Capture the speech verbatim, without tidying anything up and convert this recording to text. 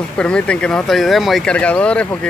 Permiten que nosotros ayudemos, hay cargadores porque